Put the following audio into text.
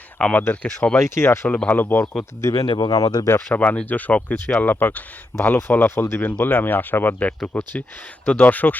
আমাদেরকে সবাইকেই আসলে ভালো বরকত দিবেন এবং আমাদের ব্যবসা বাণিজ্য সব কিছুই আল্লাহ পাক ভালো ফলাফল দিবেন বলে আমি আশাবাদ ব্যক্ত করছি। তো দর্শক,